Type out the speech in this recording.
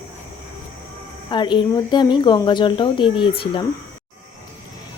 আর এর মধ্যে আমি গঙ্গা জলটাও দিয়ে দিয়েছিলাম।